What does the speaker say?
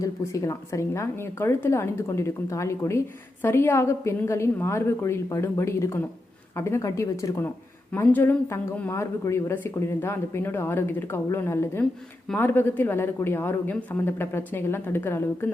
பூசிக்கலாம், சரிங்களா? நீங்கள் கழுத்தில் அணிந்து கொண்டிருக்கும் தாலி கொடி சரியாக பெண்களின் மார்பு குழியில் படும்படி இருக்கணும். அப்படின்னு கட்டி வச்சிருக்கணும். மஞ்சளும் தங்கமும் மார்பு குழி உரசி கொண்டிருந்தால் அந்த பெண்ணோட ஆரோக்கியத்திற்கு அவ்வளோ நல்லது. மார்பகத்தில் வளரக்கூடிய ஆரோக்கியம் சம்மந்தப்பட்ட பிரச்சனைகள்லாம் தடுக்கிற அளவுக்கு.